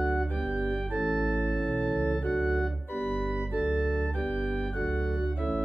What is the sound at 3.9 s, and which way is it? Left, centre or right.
Organ, left.